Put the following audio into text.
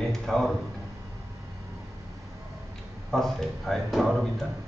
Esta órbita pase a esta órbita.